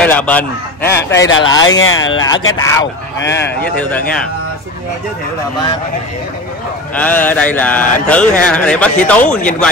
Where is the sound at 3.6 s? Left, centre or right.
Centre.